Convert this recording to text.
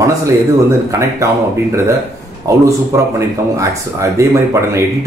மனசில் எது வந்து கனெக்ட் ஆகணும் அப்படின்றத அவ்வளோ சூப்பராக பண்ணியிருக்காங்க. அதே மாதிரி படம் எடிட்.